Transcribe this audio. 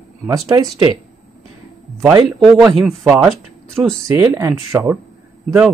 Must I stay? While over him fast through sail and shroud the